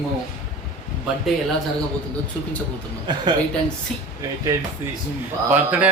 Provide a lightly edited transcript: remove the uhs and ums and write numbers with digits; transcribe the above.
Birthday ఎలా జరగబోతుందో చూపించబోతున్నాం. Wait and see. Wait and see. Birthday.